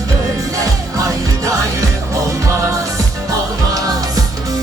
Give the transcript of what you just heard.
Böyle ayrı gayrı olmaz, olmaz.